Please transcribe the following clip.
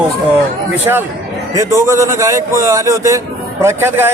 विशाल हे दोघं जण गायक आले होते, प्रख्यात गायक.